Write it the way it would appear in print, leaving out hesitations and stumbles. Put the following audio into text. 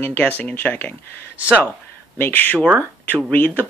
And guessing and checking. So make sure to read the